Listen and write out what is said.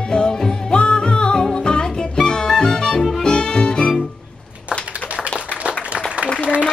Low. Wow, I get high. Thank you very much.